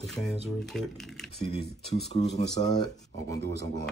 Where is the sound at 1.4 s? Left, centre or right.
Left.